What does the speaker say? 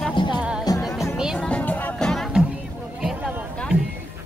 Hasta donde termina lo que es la bocana.